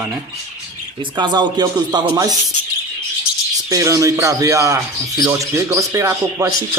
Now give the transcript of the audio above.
Né? Esse casal aqui é o que eu estava mais esperando aí para ver o filhote dele. Agora esperar qual que vai ficar.